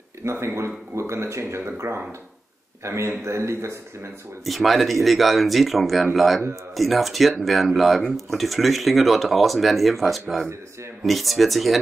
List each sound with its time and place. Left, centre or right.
0.2 s speech: right
4.5 s speech: centre